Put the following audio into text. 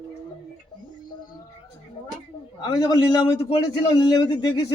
আমি যখন লীলামতি পড়েছিলাম, লীলামতি দেখেছি।